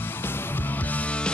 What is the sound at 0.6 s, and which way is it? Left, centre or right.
Music, left.